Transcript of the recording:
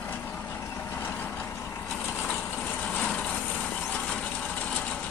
(no speech)